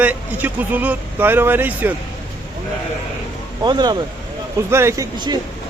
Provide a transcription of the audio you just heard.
İki kuzulu daire ne istiyorsun? 10 lira mı? Kuzular erkek dişi.